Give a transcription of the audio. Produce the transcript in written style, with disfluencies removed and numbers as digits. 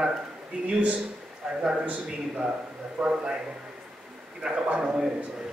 I'm not used to being in the front line. Kinakabahan ako yun. So,